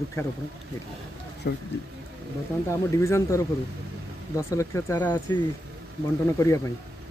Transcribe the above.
ବୃକ୍ଷାରୋପଣ ହେଇଥିଲା। ବର୍ତ୍ତମାନ ତ ଆମ ଡିଭିଜନ ତରଫରୁ 10 ଲକ୍ଷ ଚାରା ଅଛି ବଣ୍ଟନ କରିବା ପାଇଁ।